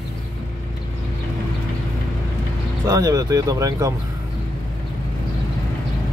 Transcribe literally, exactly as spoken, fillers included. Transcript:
Co, nie będę tu jedną ręką.